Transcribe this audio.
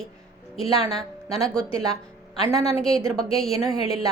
ಇಲ್ಲ ಅಣ್ಣ, ನನಗೆ ಗೊತ್ತಿಲ್ಲ. ಅಣ್ಣ ನನಗೆ ಇದ್ರ ಬಗ್ಗೆ ಏನೂ ಹೇಳಿಲ್ಲ.